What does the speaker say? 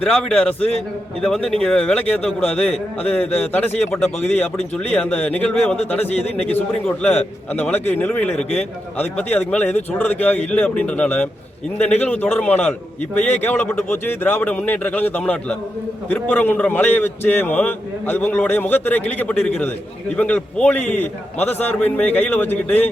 திராவிட அரசு இதை வந்து நீங்க விளக்கேற்றக்கூடாது, அது தடை செய்யப்பட்ட பகுதி அப்படின்னு சொல்லி அந்த நிகழ்வே வந்து தடை செய்து இன்னைக்கு சுப்ரீம் கோர்ட்ல அந்த வழக்கு நிலுவையில் இருக்கு. அதுக்கு பத்தி அதுக்கு மேல எதுவும் சொல்றதுக்காக இல்லை அப்படின்றனால இந்த நிகழ்வு தொடருமானால் இப்பயே கேவலப்பட்டு போச்சு திராவிட முன்னேற்ற கழகம் தமிழ்நாட்டில். திருப்பரங்குன்ற மலையை வச்சேவும் அது உங்களுடைய முகத்திரை கிழிக்கப்பட்டிருக்கிறது. இவங்கள் போலி மதசார்பின்மையை கையில வச்சுக்கிட்டு.